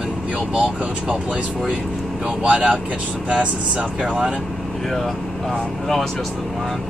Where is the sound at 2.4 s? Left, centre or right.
Right.